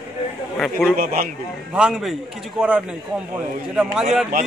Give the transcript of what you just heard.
হ্যাঁ, পুরো ভাঙবেই, কিছু করার নেই। কম্পোনেন্ট যেটা মাঝেরহাট।